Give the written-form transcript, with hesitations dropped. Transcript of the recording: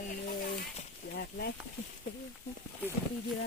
อยากแล้ว